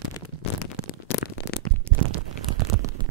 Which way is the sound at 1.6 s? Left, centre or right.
Right.